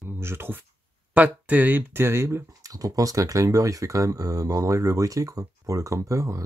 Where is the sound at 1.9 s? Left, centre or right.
Right.